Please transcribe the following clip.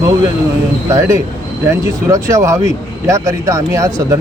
भाऊ तायडे यांची सुरक्षा व्हावी याकरिता आम्ही आज सदर.